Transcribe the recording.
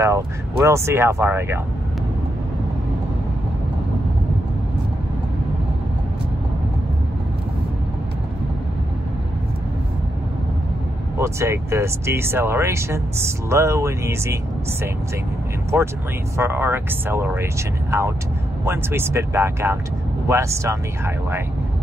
So we'll see how far I go. We'll take this deceleration slow and easy. Same thing, importantly, for our acceleration out once we spit back out west on the highway.